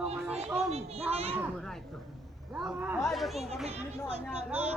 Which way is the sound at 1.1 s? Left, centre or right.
Right.